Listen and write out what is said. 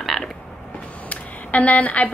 Mad at me. And then I